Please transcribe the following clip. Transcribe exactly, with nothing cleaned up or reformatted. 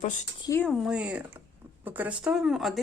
Пошитті ми використовуємо один.